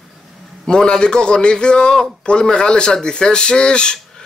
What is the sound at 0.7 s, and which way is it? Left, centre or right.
A man's voice, left.